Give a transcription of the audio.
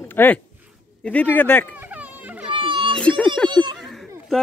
ଏ, Idi ଟିକେ ଦେଖ।